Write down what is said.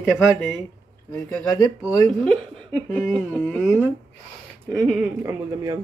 Eu falei, ele quer depois, viu? Menino. Amor da minha.